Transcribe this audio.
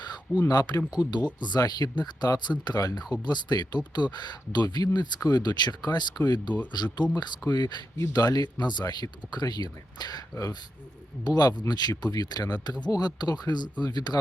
У напрямку до західних та центральних областей, тобто до Вінницької, до Черкаської, до Житомирської і далі на захід України. Була вночі повітряна тривога трохи відразу.